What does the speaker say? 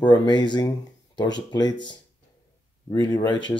Amazing dorsal plates, really righteous.